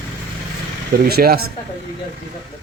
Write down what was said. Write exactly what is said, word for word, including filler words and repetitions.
तर विषय असा.